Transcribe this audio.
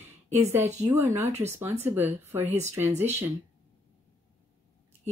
is that you are not responsible for his transition.